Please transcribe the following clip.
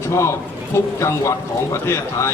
ชอบทุกจังหวัดของประเทศไทย